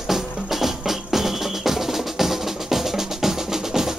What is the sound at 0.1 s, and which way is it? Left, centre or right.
Music, centre.